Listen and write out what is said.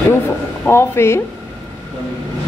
You off.